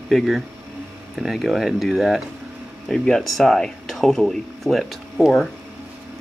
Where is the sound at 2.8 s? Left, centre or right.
Centre.